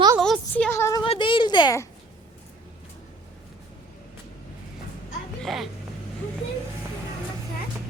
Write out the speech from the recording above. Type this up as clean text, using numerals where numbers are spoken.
Mal, o siyah araba değil de. Abi bu değilsin ama sen.